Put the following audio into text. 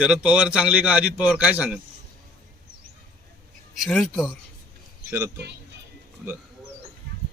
शरद पवार चांगले का अजित पवार, काय सांगा? शरद पवार. शरद पवार, बर.